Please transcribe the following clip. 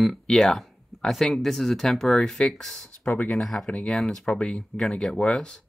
Yeah, I think this is a temporary fix. It's probably going to happen again. It's probably going to get worse.